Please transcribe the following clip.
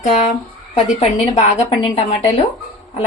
ఒక 10 బాగా పండిన టమాటాలు.